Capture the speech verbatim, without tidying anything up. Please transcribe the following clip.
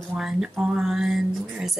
One on, where is